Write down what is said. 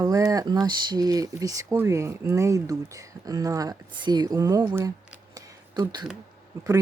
Але наші військові не йдуть на ці умови. Тут.